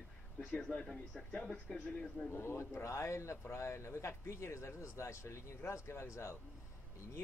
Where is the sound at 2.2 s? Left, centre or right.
Left.